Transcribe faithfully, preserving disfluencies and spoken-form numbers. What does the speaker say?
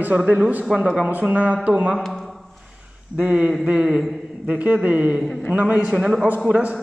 De luz cuando hagamos una toma de, de, de, ¿qué? De una medición a oscuras.